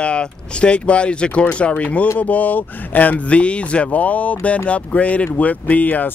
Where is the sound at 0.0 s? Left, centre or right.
Centre.